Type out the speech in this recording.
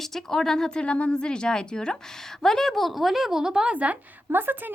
Oradan hatırlamanızı rica ediyorum. Voleybolu bazen masa tenisi